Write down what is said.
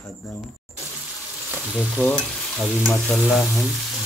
खाता हूँ। देखो अभी मसाला हम।